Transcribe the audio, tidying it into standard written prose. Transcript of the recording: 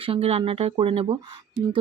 সঙ্গে রান্নাটা করে নেব। তো।